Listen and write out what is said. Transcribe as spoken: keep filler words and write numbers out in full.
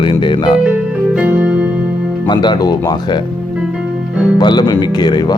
இன்றைய நாள். மன்றாடுவோமாக. வல்லமை மிக்க இறைவா.